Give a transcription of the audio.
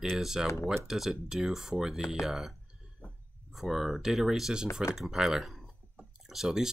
Is what does it do for the for data races and for the compiler? So these